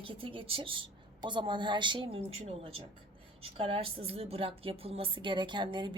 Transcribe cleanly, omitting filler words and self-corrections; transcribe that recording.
Harekete geçir. O zaman her şey mümkün olacak. Şu kararsızlığı bırak, yapılması gerekenleri.